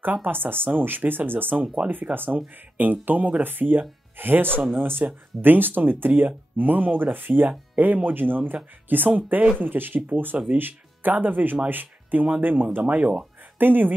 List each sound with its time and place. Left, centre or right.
0.0 s speech: right
3.4 s speech: right
5.0 s speech: right
7.4 s speech: right
9.6 s speech: right
12.8 s speech: right
13.6 s speech: right